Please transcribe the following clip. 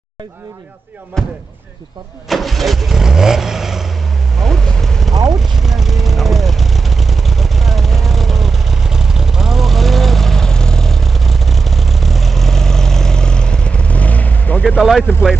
I'll see you on Monday. Ouch! Ouch! Don't get the license plate.